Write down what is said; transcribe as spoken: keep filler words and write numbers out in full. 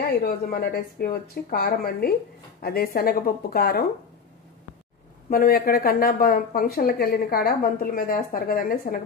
ఈరోజు మన రెసిపీ వచ్చి కారం అండి, అదే శనగపప్పు కారం. మనం ఎక్కడికన్నా ఫంక్షన్లకు వెళ్ళిన కాడ బంతుల మీద వేస్తారు కదండి శనగ.